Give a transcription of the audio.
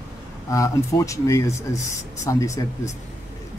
Unfortunately, as Sandy said, there's